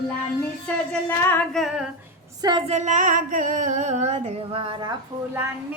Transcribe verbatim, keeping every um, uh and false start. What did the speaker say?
फुलांनी सजला ग, सजला ग देवारा फुलांनी.